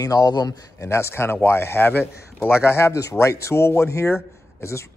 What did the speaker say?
All of them, and that's kind of why I have it. But like I have this right tool one here. Is this?